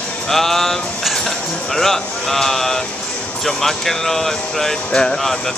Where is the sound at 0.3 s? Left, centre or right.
Centre.